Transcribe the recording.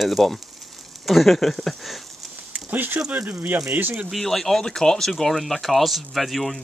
At the bottom. PoliceTube would be amazing. It'd be like all the cops who go around their cars videoing